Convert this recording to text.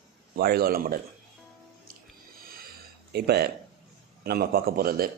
வாழ்க வளமுடன். இப்போ நம்ம பார்க்க போகிறது.